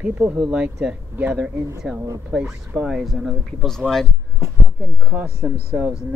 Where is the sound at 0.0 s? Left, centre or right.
Right.